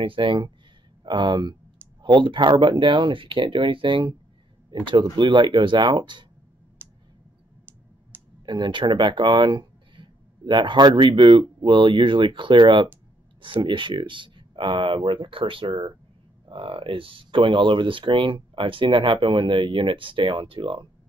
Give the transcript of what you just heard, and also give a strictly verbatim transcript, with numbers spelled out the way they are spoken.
Anything. Um, hold the power button down if you can't do anything until the blue light goes out, and then turn it back on. That hard reboot will usually clear up some issues uh, where the cursor uh, is going all over the screen. I've seen that happen when the units stay on too long.